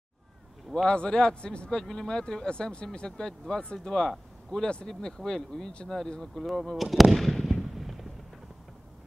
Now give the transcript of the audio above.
Увага, заряд 75 мм СМ-75-22. Куля срібних хвиль, увінчена різнокольоровими вогнями.